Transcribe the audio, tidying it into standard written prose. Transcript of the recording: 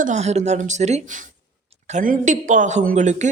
இருந்தாலும் சரி, கண்டிப்பாக உங்களுக்கு.